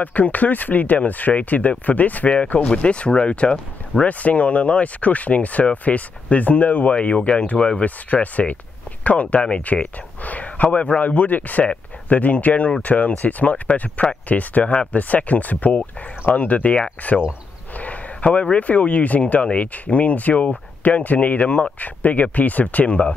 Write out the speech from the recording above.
I've conclusively demonstrated that for this vehicle with this rotor resting on a nice cushioning surface, there's no way you're going to overstress it. You can't damage it. However, I would accept that in general terms it's much better practice to have the second support under the axle. However, if you're using dunnage, it means you're going to need a much bigger piece of timber.